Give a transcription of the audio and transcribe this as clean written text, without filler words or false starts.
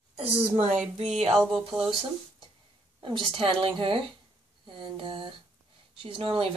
This is my B. albopilosum. I'm just handling her, and she's normally